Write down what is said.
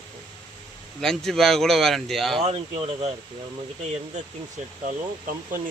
Lunch back கூட வாரண்டியா? வாரண்டியோட தான் இருக்குது. நம்மக்கிட்ட எந்த திங்ஸ் எடுத்தாலும் கம்பெனி.